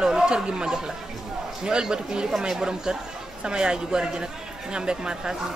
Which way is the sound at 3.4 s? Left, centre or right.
Right.